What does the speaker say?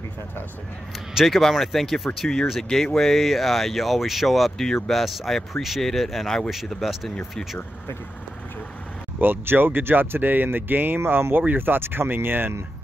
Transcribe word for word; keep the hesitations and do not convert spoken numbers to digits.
Be fantastic. Jacob, I want to thank you for two years at Gateway. Uh, you always show up, do your best. I appreciate it, and I wish you the best in your future. Thank you. Appreciate it. Well, Joe, good job today in the game. Um, what were your thoughts coming in?